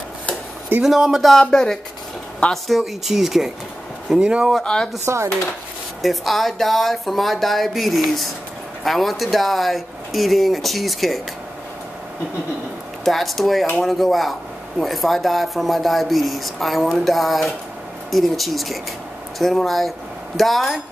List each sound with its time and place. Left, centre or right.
0.8 s speech: centre
2.8 s speech: centre
4.2 s speech: centre
5.0 s speech: right
6.0 s speech: centre
13.0 s speech: centre